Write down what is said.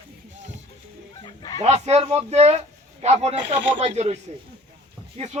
গাছের মধ্যে কাপড়ের কাপড় বাইজে রয়েছে। কিছু।